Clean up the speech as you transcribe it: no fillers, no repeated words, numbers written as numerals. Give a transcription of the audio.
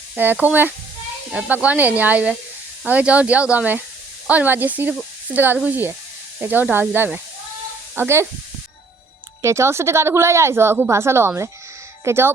အဲခုံးမဲပတ်ကွမ်းနေအများကြီးပဲ။ Okay ကျွန်တော်ဒီရောက်သွားမယ်အော်ဒီမှာဒီစီးတစ်ခုစတကာတစ်ခုရှိတယ်ကဲကျွန်တော်ဒါယူလိုက်မယ်။ Okay ကဲကျွန်တော်စတကာတစ်ခုလိုက်ရပြီဆိုတော့အခုဘာဆက်လုပ်အောင်မလဲ။ကဲကျွန်တော်။